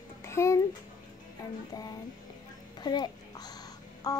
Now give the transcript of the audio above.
The pin and then put it all.